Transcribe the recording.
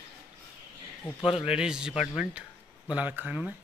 ऊपर ladies department बना रखा है इन्होंने।